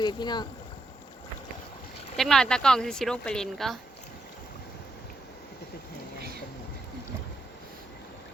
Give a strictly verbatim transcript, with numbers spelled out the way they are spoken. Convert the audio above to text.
พี่น้อง จักหน่อยตากล้องสิสิลงไปเล่นก็ จะเป็นแหง